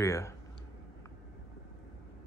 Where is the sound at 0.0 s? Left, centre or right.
Centre.